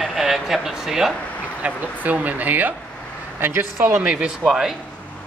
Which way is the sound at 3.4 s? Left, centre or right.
Right.